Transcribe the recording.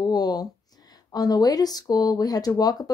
On the way to school, we had to walk up